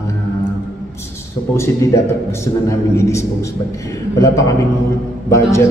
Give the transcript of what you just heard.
Supposedly dapat gusto na namin i-dispose but wala pa kaming budget.